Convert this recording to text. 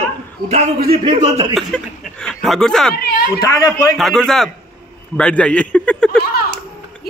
उठा के कुछ फेंक दो अंदर। ठाकुर साहब, उठा के ठाकुर साहब बैठ जाइए।